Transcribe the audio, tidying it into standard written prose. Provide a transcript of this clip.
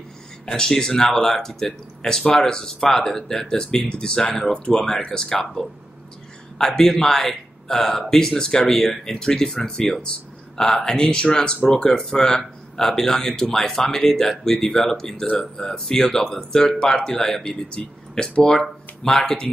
And she's a naval architect, as far as his father that has been the designer of two America's Cup boats. I built my business career in three different fields. An insurance broker firm belonging to my family that we developed in the field of third-party liability, a sport marketing.